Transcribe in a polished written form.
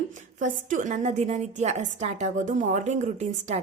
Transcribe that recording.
First ನನ್ನ ದಿನನಿತ್ಯ start ಆಗೋದು morning routine start.